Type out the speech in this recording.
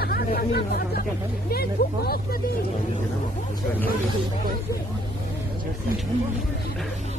Мен.